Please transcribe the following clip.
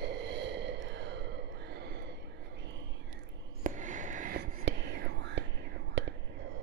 Do you want?